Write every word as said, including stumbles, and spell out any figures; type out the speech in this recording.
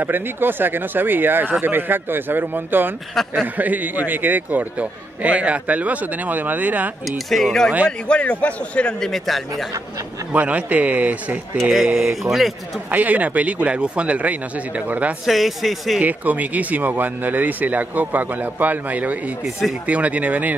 Aprendí cosas que no sabía, yo que me jacto de saber un montón, y, y me quedé corto. Bueno. Eh, hasta el vaso tenemos de madera y todo, sí, no, igual, ¿eh? Igual los vasos eran de metal, mirá. Bueno, este es este... con... Eh, inglés, tú... hay, hay una película, El Bufón del Rey, no sé si te acordás. Sí, sí, sí. Que es comiquísimo cuando le dice la copa con la palma y, lo, y que sí. Si una tiene veneno.